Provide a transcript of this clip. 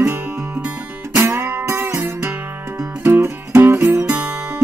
(no speech)